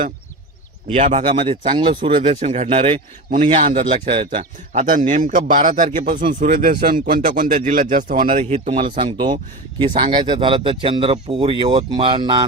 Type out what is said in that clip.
या भागामध्ये चांगलं सूर्यदर्शन घडणार आहे, म्हणून ह्या अंदाज लक्षात यायचा. आता नेमकं 12 तारखेपासून सूर्यदर्शन कोणत्या कोणत्या जिल्ह्यात जास्त होणार आहे हे तुम्हाला सांगतो. की सांगायचं झालं तर चंद्रपूर, यवतमाळ,